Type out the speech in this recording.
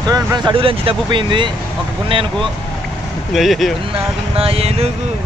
చూడండి ఫ్రెండ్స్, అడవిలోంచి తప్పిపోయింది ఒక గున్న ఏనుగు. గున్న గున్న ఏనుగు.